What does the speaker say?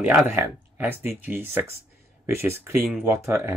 On the other hand, SDG6, which is clean water and